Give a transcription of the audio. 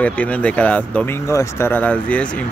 Que tienen de cada domingo estar a las 10.